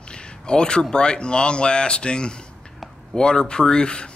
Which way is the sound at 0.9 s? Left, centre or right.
Left.